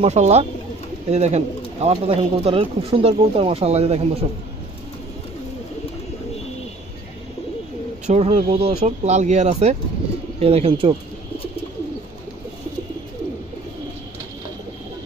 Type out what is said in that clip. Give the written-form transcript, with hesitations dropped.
মাশাআল্লাহ। এই যে দেখেন কালারটা দেখেন কবুতরের, খুব সুন্দর কবুতর মাশাআল্লাহ। এই যে দেখেন দর্শক, ছোট ছোট কবুতর দর্শক, লাল গিয়ার আছে। এই দেখেন চোখ।